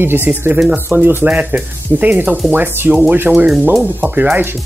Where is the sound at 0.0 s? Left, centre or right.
Right.